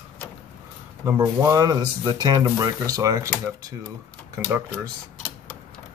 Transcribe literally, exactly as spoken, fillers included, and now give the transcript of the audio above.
Number one, and this is the tandem breaker, so I actually have two conductors.